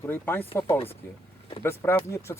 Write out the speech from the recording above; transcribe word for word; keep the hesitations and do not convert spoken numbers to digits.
Której państwo polskie bezprawnie przed